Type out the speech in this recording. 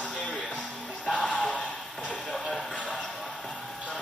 Mysterious. Is that a bit go home from the restaurant.